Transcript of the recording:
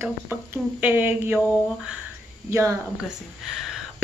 A fucking egg, y'all. Yeah, I'm cussing.